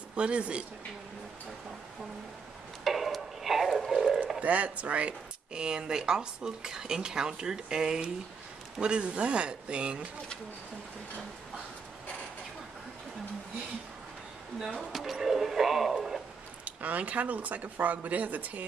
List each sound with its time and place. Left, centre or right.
0.1 s speech: right
2.8 s a sound: centre
4.4 s speech: right
5.5 s speech: right
14.8 s speech: centre
16.6 s speech: right